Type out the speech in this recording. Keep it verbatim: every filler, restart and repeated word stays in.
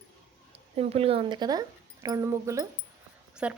సింపుల్గా ఉంది కదా రెండు ముగ్గులు. ఒకసారి.